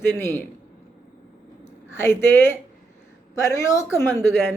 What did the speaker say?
అయితే పరలోకమందు కానీ.